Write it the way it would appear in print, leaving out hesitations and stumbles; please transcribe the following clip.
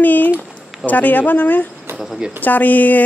Ini cari apa namanya? Atas lagi ya? Cari.